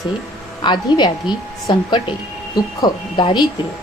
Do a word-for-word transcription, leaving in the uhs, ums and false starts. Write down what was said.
आधिव्याधी, संकटे, दुःख, दारिद्र्य.